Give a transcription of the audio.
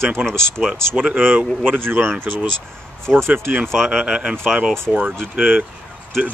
Standpoint of the splits, what did you learn? Because it was 450 and 504. Did